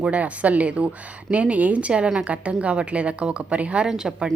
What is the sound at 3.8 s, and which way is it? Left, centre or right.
Speech, centre.